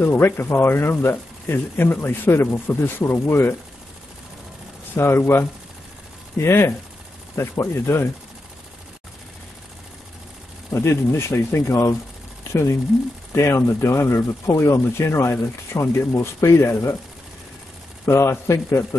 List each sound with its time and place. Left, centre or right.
0.0 s speech: left
4.9 s speech: left
10.7 s speech: left
13.3 s speech: left
18.0 s speech: left